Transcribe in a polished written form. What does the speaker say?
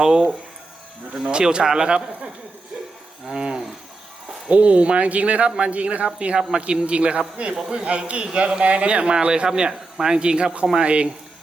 เขา เชี่ยวชาญแล้วครับ โอ้มาจริงเลยครับ มาจริงนะครับนี่ครับ มากินจริงเลยครับ นี่ผมเพิ่งไฮกี้ยามานะ เนี่ยมาเลยครับเนี่ย มาจริงครับเข้ามาเอง